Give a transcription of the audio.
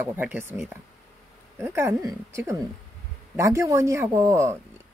밝혔습니다. 그러니까 지금 나경원이하고